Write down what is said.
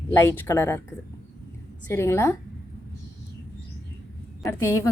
Light கலராக இருக்குது. சரிங்களா? அடுத்து.